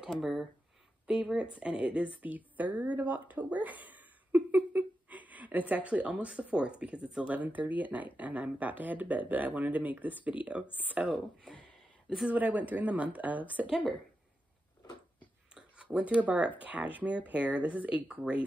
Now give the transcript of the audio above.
September favorites, and it is the 3rd of October. And it's actually almost the 4th because it's 11:30 at night and I'm about to head to bed, but I wanted to make this video. So this is what I went through in the month of September. I went through a bar of Cashmere Pear. This is a great